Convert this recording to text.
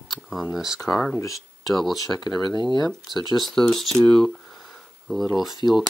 On this car, I'm just double checking everything. Yep, so just those two little fuel